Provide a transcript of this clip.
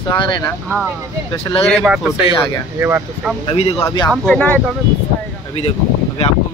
आ रहा है ना? हाँ। तो ऐसा लग रहा है ये बात तो सही फोटो ही आ गया। ये बात तो सही है। अभी देखो, अभी आपको हम पहना है तो हमें गुस्सा आएगा। अभी देखो, अभी आपको।